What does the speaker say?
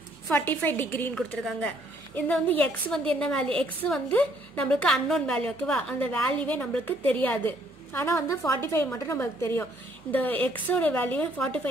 45 டிகிரின்னு கொடுத்துருக்காங்க. இந்த வந்து எக்ஸ் வந்து என்ன வேல்யூ? எக்ஸ் வந்து நம்மளுக்கு அன்னோன் வேல்யூ, ஓகேவா? அந்த வேல்யூவே நம்மளுக்கு தெரியாது. ஆனால் வந்து 45 மட்டும் நம்மளுக்கு தெரியும். இந்த எக்ஸோட வேல்யூ 45.